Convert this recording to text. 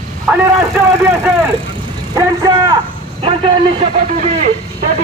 आणि राष्ट्रवादी असेल, यांच्या मंत्र्यांनी शपथविधी त्या.